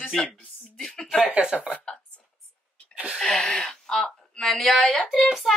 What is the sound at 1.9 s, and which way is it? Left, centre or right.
Speech, left.